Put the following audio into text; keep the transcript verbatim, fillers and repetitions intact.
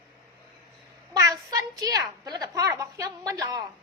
បើសិនជាផលិតផលរបស់ខ្ញុំមិនល្អ។